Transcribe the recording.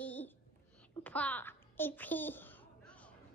P A P.